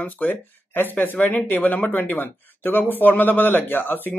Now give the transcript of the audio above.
Square as specified in table number 21। तो आपको formula पता लग गया। अब सिग्मा।